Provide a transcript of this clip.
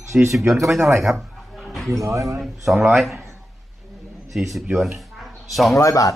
40หยวนก็ไม่เท่าไหร่ครับ กี่ร้อยมั้ง 240หยวน200 บาท